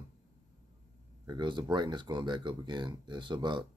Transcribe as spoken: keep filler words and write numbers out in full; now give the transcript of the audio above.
There goes the brightness going back up again. It's about